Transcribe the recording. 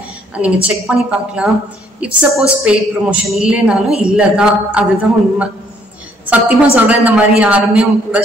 நீங்கள் செக் பண்ணி பார்க்கலாம். If suppose paid promotion இல்லைனாலும் இல்லை தான், அதுதான் உண்மை. சத்தியமாக சொல்கிறேன், இந்த மாதிரி யாருமே உங்க கூட.